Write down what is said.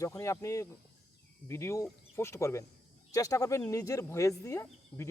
যখনই আপনি video post করবেন, চেষ্টা করবেন নিজের ভয়েস দিয়ে ভিডিও।